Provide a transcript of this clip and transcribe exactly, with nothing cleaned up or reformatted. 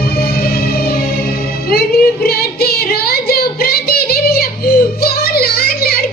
అని ప్రతిరోజు ప్రతి నిమిషం ఫోన్.